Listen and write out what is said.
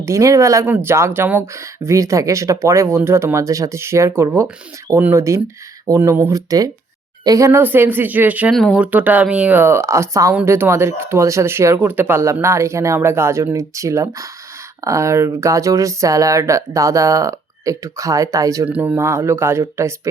দিনের বেলা একদম জাঁকজমক ভিড় থাকে, সেটা পরে বন্ধুরা তোমাদের সাথে শেয়ার করব অন্য দিন, অন্য মুহূর্তে। এখানেও সেম সিচুয়েশন, মুহূর্তটা আমি সাউন্ডে তোমাদের তোমাদের সাথে শেয়ার করতে পারলাম না। আর এখানে আমরা গাজর নিচ্ছিলাম, আর গাজরের স্যালাড দাদা একটু খায়, তাই জন্য মা হলো গাজরটা।